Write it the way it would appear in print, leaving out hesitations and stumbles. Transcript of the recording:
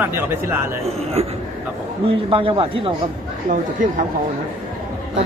หนักเดียวกับเพชรศิลาเลย ครับผม มีบางจังหวะที่เราจะเพียงพล้ำเขานะ